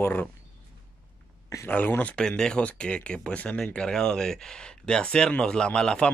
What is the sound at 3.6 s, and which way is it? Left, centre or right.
Speech, centre.